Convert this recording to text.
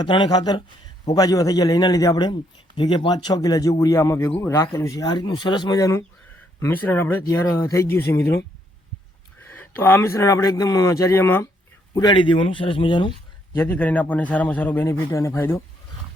ત્રણેય ખાતર ભૂકા જેવા થઈ ગયા, એના લીધે આપણે જો કે 5-6 કિલો જેવું ઉરિયા આમાં ભેગું રાખેલું છે. આ રીતનું સરસ મજાનું મિશ્રણ આપણે તૈયાર થઈ ગયું છે મિત્રો. તો આ મિશ્રણ આપણે એકદમ ચરિયામાં ઉડાડી દેવાનું સરસ મજાનું, જેથી કરીને આપણને સારામાં સારો બેનિફિટ અને ફાયદો.